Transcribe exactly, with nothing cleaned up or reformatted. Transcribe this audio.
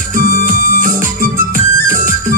(no speech)